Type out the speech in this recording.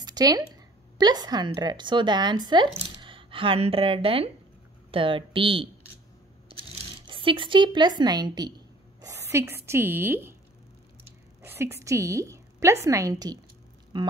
10 plus 100. So the answer 130. 60 plus 90. 60 plus 90.